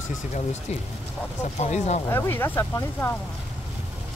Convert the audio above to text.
C'est vers le style. Ça prend les arbres. Ah oui, là, ça prend les arbres.